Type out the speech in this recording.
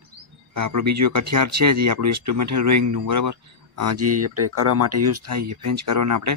આપણું બીજું એક હથિયાર છે જે આપણું ઇન્સ્ટ્રુમેન્ટ ડ્રોઈંગનું, બરાબર, જે આપણે કરવા માટે યુઝ થાય છે ફ્રેન્ચ કરવાના આપણે.